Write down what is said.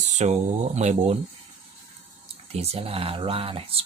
Số 14 thì sẽ là loa này.